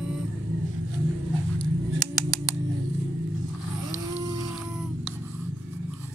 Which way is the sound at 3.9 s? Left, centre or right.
Centre.